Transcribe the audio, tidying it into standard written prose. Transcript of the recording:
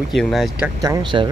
Chiều nay chắc chắn sẽ.